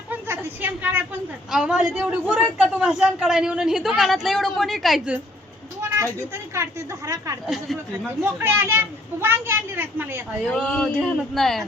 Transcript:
पण जाते, शेण काढाय पण जाते. अहो, माझे तेवढी गुरं आहेत का तुम्हाला शेण काढायला नेऊन? आणि हे दुकानातलं एवढं कोणी कायचं? दोन असली तरी काढते, धारा काढते, सगळं काढते. मोकळे आल्या, वांगे आणली नाहीत मला येताना. अयो, ध्यानात नाही.